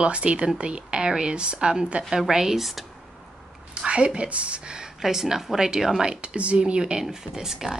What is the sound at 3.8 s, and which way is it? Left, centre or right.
A woman's voice, right.